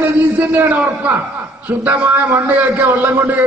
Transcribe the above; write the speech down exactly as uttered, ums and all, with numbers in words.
നജീസ് തന്നെയാണ്, ഉറപ്പാ. ശുദ്ധമായ മണ്ണ് കേൾക്കുക, വെള്ളം കൊണ്ട്.